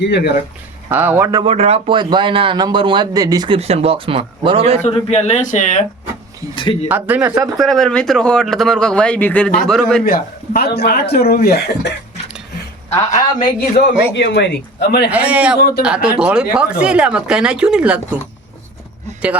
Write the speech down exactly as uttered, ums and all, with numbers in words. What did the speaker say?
હા, order border આપવો હોય તો ભાઈના નંબર હું આપી દે ડિસ્ક્રિપ્શન બોક્સમાં, બરોબર? અગિયારસો રૂપિયા લેશે. આ તમે સબસ્ક્રાઇબર મિત્રો હો એટલે તમારું કાંઈક વાય બી કરી દે, બરોબર? આઠસો રૂપિયા. આ આ મેગી જો, મેગી અમારી. એ અમારે હાંસી જો તમે. આ તો ધોળી ફક છે એટલે આમાં કઈ નાખ્યું નથી લાગતું. તે.